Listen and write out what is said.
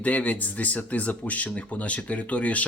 9 з 10 запущених по нашій території.